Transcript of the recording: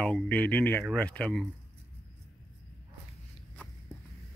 All do. Then they got the rest of them.